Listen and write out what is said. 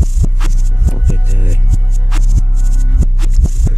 Look at that.